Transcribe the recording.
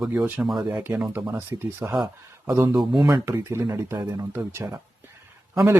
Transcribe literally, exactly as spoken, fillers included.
ಬಗ್ಗೆ ಯೋಚನೆ ಮಾಡೋದು ಯಾಕೆ ಅನ್ನುವಂಥ ಮನಸ್ಥಿತಿ ಸಹ ಅದೊಂದು ಮೂವ್ಮೆಂಟ್ ರೀತಿಯಲ್ಲಿ ನಡೀತಾ ಇದೆ ಅನ್ನುವಂಥ ವಿಚಾರ. ಆಮೇಲೆ.